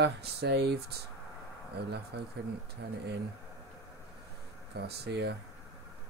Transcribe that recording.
Saved. Olafo couldn't turn it in. Garcia.